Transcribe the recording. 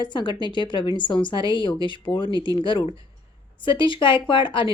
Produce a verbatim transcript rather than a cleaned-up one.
संघटनेचे प्रवीण संसारे, योगेश पोळ, नितीन गरुड, सतीश गायकवाड, अनिल.